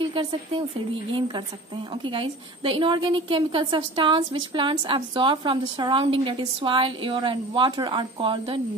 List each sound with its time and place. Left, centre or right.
0.0 s speech: right
2.0 s a woman's voice: right